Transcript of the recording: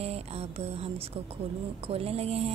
अब हम इसको खोलने लगे हैं।